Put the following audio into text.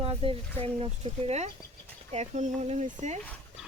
আজের টাইম নষ্ট করে এখন মনে হয়েছে।